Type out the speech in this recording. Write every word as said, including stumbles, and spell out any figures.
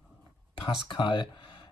Pascal.